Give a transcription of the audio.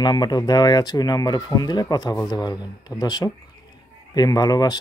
নাম্বারটাও দেওয়াই আছে, ওই নাম্বারে ফোন দিলে কথা বলতে পারবেন। তো দর্শক, প্রেম ভালোবাসা।